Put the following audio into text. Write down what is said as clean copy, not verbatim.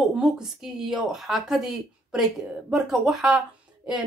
Mucuskii iyo xaakadii. Marka waxaa.